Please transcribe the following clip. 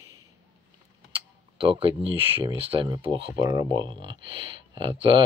Только днище местами плохо проработано. А так.